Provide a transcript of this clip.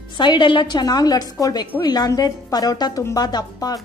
ಸೈಡೆಲ್ಲ ಚೆನ್ನಾಗಿ ಲಟ್ಸ್ಕೊಳ್ಬೇಕು, ಇಲ್ಲಾಂದರೆ ಪರೋಟ ತುಂಬ ದಪ್ಪ.